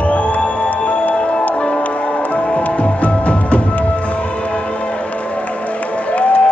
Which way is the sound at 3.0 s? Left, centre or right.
Left.